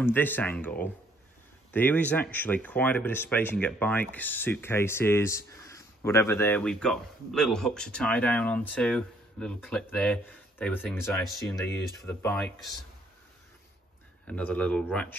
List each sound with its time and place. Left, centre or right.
0.0 s speech: centre
14.2 s speech: centre